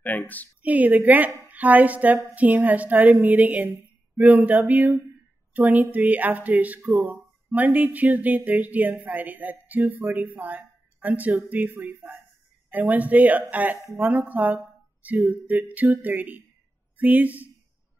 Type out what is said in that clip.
Thanks. Hey, the Grant High STEP team has started meeting in room W23 after school, Monday, Tuesday, Thursday, and Friday at 2:45 until 3:45, and Wednesday at 1 o'clock to 2:30. Please.